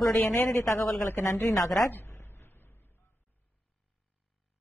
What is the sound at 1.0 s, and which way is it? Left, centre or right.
Speech, left.